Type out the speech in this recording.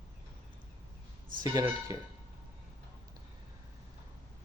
Cigarette খেয়ে।